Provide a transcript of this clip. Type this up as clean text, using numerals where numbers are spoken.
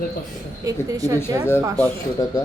31,500 টাকা।